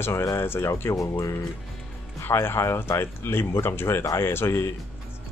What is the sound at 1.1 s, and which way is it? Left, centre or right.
Speech, left.